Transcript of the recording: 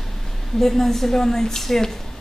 Бледно-зеленый цвет.